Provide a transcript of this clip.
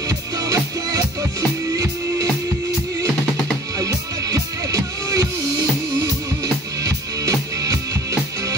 止めてほしい。 I wanna cry for you.